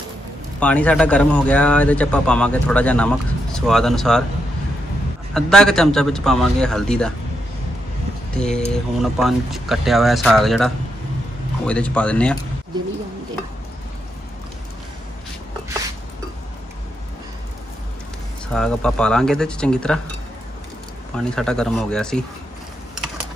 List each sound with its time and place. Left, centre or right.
0.6 s speech: centre
5.3 s speech: centre
8.4 s speech: centre
18.5 s speech: centre
21.2 s speech: centre